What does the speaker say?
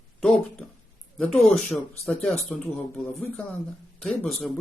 Тобто, для того, щоб стаття 102 була виконана, треба зробити.